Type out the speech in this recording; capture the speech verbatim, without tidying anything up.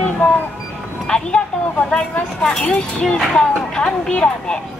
文ありがとうございました。九州産寒ビラメ。